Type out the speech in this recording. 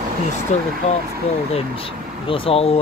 There's still the courts buildings. It goes all the